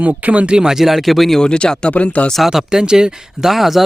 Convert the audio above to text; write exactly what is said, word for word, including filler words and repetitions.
मुख्यमंत्री माझी लाडकी बहीण योजनेच्या आतापर्यंत सात हप्त्यांचे दहा हजार.